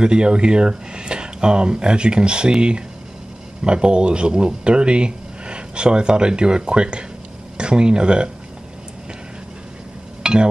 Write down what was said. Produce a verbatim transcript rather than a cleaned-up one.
Video here. Um, as you can see, my bowl is a little dirty, so I thought I'd do a quick clean of it. Now